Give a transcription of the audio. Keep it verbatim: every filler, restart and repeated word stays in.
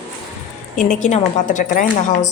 இன்றைக்கி நம்ம பார்த்துட்ருக்கிற இந்த ஹவுஸ்.